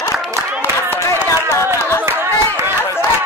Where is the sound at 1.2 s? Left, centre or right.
Left.